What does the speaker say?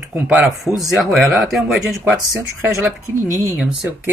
Com parafusos e arruela. Ah, tem uma moedinha de 400 réis lá pequenininha, não sei o quê.